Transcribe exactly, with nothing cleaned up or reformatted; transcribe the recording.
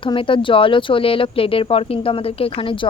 প্রথমে তো জলও চলে এলো, প্লেটের পর কিন্তু আমাদেরকে এখানে জল।